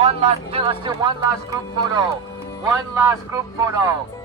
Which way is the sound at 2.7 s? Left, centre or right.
Centre.